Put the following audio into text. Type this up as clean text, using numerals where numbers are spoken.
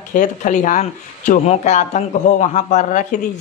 खेत खलिहान चूहों का आतंक हो वहाँ पर रख दीजिए।